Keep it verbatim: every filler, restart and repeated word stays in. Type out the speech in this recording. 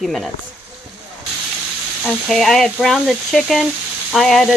Few minutes. Okay, I had browned the chicken. I added